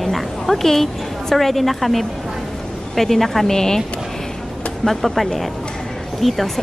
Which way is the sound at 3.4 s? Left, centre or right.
Centre.